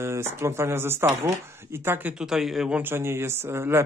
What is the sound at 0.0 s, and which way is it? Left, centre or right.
Speech, right.